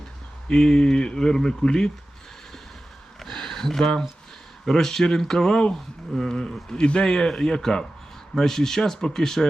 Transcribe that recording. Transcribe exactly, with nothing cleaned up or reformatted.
І вермикуліт. Да. Розчеренкував. Е, Ідея яка? Значить, зараз поки ще.